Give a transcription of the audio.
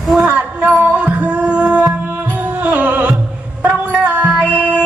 ว่าน้องเคือง ตรงไหน